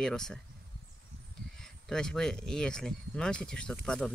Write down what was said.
Вируса. То есть вы, если носите что-то подобное,